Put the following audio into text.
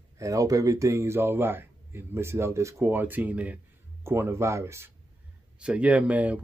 And I hope everything is all right in the midst of this quarantine and coronavirus. So yeah, man,